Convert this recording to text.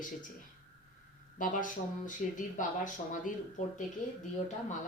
এসেছে। বাবার শিরডির বাবার সমাধির উপর থেকে দিওটা মালা।